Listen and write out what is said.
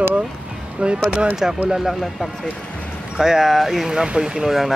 Lumipad naman siya, kulang lang ng taxi. Kaya yun lang po yung kinulang.